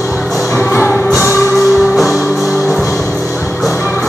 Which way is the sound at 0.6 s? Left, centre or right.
Left.